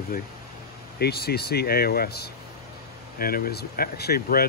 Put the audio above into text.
The HCC AOS, and it was actually bred.